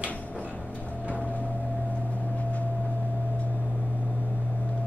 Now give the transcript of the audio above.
(no speech)